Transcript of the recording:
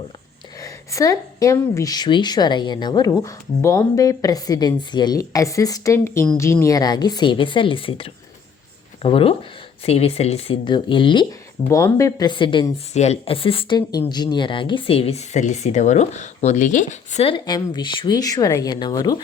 Sir M ವಿಶ್ವೇಶ್ವರಯ್ಯನವರು Bombay ಪ್ರೆಸಿಡೆನ್ಸಿಯಲ್ಲಿ assistant engineer ಆಗಿ ಸೇವೆ ಸಲ್ಲಿಸಿದರು. ಅವರು ಸೇವೆ ಸಲ್ಲಿಸಿದ್ದು ಎಲ್ಲಿ? ಬಾಂಬೆ ಪ್ರೆಸಿಡೆನ್ಸಿಯಲ್ ಅಸಿಸ್ಟೆಂಟ್ ಇಂಜಿನಿಯರ್ ಆಗಿ ಸೇವೆ ಸಲ್ಲಿಸಿದವರು ಮೊದಲಿಗೆ ಸರ್ ಎಂ ವಿಶ್ವೇಶ್ವರಯ್ಯನವರು.